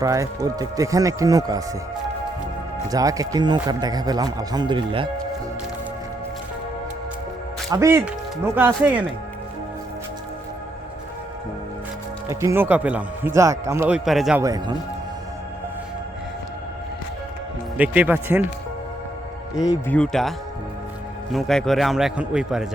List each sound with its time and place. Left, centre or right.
0.0 s a man's voice: centre
2.9 s a man's voice: centre
7.7 s a man's voice: centre
12.3 s a man's voice: centre
17.7 s a man's voice: centre
19.5 s speech: centre
20.0 s a man's voice: centre
21.3 s a man's voice: centre